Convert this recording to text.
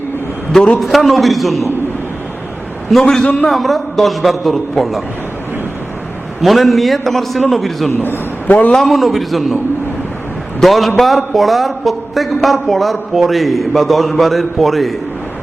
দরুদটা নবীর জন্য, নবীর জন্য আমরা 10 বার দরুদ পড়লাম। মনের নিয়ে তোমার ছিল নবীর জন্য, পড়লামও নবীর জন্য। 10 বার পড়ার, প্রত্যেকবার পড়ার পরে বা 10 বারের পরে।